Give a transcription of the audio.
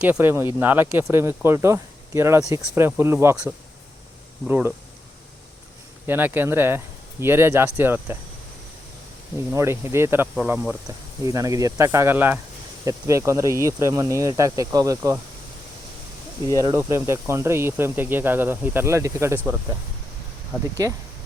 Frame ಇದು ನಾಲ್ಕೇ frame equal to Kerala 6 frame full box brood. ಏನಕ್ಕೆ ಅಂದರೆ ಏರಿಯಾ ಜಾಸ್ತಿ ಇರುತ್ತೆ. ಈಗ ನೋಡಿ, ಇದೇ ಥರ ಪ್ರಾಬ್ಲಮ್ ಬರುತ್ತೆ. ಈಗ ನನಗಿದು ಎತ್ತಕ್ಕಾಗಲ್ಲ. ಎತ್ತಬೇಕು ಅಂದರೆ ಈ ಫ್ರೇಮನ್ನು ನೀಟಾಗಿ ತೆಕ್ಕೋಬೇಕು. ಇದು ಎರಡು ಫ್ರೇಮ್ ತೆಕ್ಕೊಂಡ್ರೆ ಈ ಫ್ರೇಮ್ ತೆಗಿಯೋಕ್ಕಾಗೋದು. ಈ ಥರ ಎಲ್ಲ ಡಿಫಿಕಲ್ಟೀಸ್ ಬರುತ್ತೆ. ಅದಕ್ಕೆ.